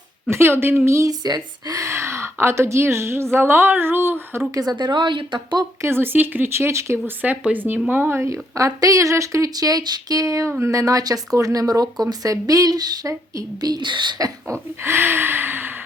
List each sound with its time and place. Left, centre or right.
0.3 s speech: right
1.2 s speech: right
1.8 s a woman's voice: right
4.5 s speech: right
5.8 s speech: right
7.2 s gasp: centre
7.9 s speech: right
13.7 s speech: right
14.8 s gasp: right